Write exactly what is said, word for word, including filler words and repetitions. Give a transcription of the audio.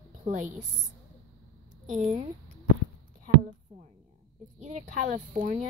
place in California. It's either California.